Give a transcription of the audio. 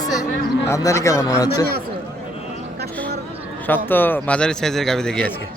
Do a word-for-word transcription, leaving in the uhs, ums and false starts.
আমদানি কেমন মনে হচ্ছে? সব তো মাঝারি সাইজের গাভি দেখি আজকে।